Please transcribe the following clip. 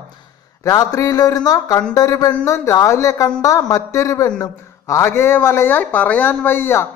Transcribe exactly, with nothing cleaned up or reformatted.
രാത്രിയിലൊരു നാൾ കണ്ടൊരു പെണ്ണും രാവിലെ കണ്ട മറ്റൊരു പെണ്ണും ആകെ വലയായി പറയാൻ വയ്യ.